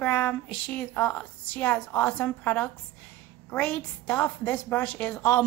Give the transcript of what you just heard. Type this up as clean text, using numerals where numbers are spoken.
She has awesome products, great stuff. This brush is all.